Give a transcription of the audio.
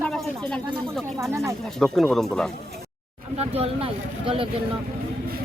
দক্ষিণ কদমতলা। আমরা জল নাই, জলের জন্য।